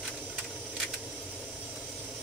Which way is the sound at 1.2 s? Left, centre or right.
Centre.